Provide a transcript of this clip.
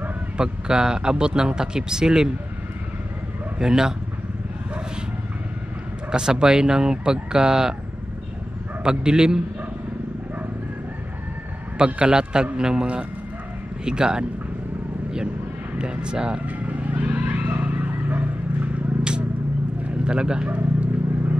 Pagkaabot ng takip silim, yun na. Kasabay ng pagdilim, pagkalatag ng mga higaan. Yun. Dahil sa yun talaga.